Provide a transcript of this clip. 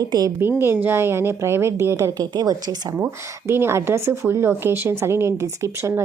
అయితే Bing enjoy అనే private థియేటర్కి అయితే వచ్చేసాము. దీని address, full locations అని నేను డిస్క్రిప్షన్లో.